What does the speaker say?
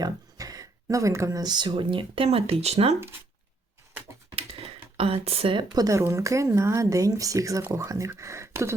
Новинка в нас сьогодні тематична. А це подарунки на День всіх закоханих. Тут у